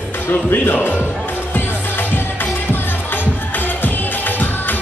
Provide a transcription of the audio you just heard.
Trevino.